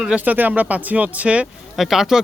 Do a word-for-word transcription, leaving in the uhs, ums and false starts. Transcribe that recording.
ড্রেসটাতে আমরা পাচ্ছি হচ্ছে কাটওয়ার্ক।